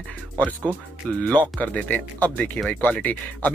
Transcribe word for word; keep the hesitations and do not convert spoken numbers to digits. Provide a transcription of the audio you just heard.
और इसको लॉक कर देते हैं। अब देखिए भाई क्वालिटी। अभी।